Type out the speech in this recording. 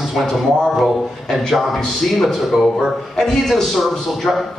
Went to Marvel, and John Buscema took over, and he did a serviceable job.